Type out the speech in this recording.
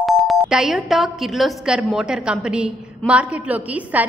Toyota Kirloskar motor company మార్కెట్లోకి.